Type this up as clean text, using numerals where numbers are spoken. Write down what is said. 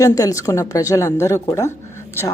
తెలుసుకున్న ప్రజలందరూ కూడా.